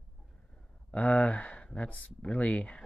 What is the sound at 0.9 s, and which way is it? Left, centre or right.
Speech, left.